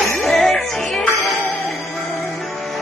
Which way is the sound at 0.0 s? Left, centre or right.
Centre.